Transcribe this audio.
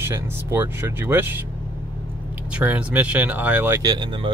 In sport should you wish. Transmission, I like it in the mode.